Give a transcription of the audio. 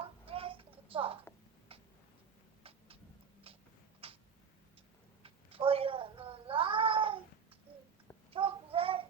Press the button. Oyununa çok güzel.